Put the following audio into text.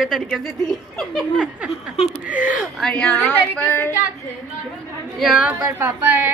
तरीके से थी। और यहाँ पर पापा है।